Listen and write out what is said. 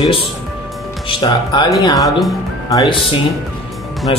Isso está alinhado, aí sim nós